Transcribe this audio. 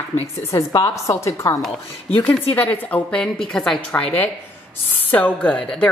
Mix. It says Bob Salted Caramel. You can see that it's open because I tried it. So good.